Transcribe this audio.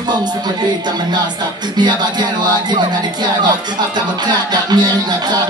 Bounce with my data, me non-stop. Me have a girl who I give her the car back. After my clock that me and it not talk.